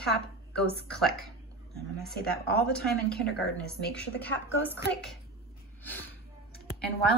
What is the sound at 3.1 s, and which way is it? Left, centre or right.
Speech, left.